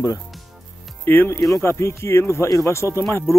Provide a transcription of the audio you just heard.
Ele é um capim que ele vai soltando mais broto.